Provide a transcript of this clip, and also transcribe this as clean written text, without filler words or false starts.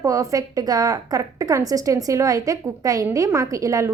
పర్ఫెక్ట్గా కరెక్ట్ కన్సిస్టెన్సీలో అయితే కుక్ అయింది. మాకు ఇలా.